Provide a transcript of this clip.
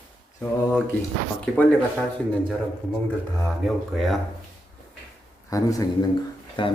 저기 바퀴벌레가 살 수 있는 저런 구멍들 다 메울 거야. 가능성 있는 거. 그 다음에.